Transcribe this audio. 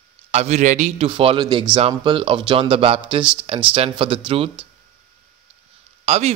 Are we ready to follow the example of John the Baptist and stand for the truth? Are we